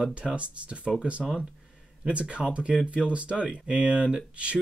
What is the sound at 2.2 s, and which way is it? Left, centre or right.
Speech, right.